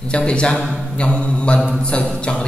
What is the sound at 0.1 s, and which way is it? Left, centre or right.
Mantra, left.